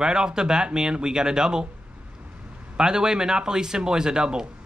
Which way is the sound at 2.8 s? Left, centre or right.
Right.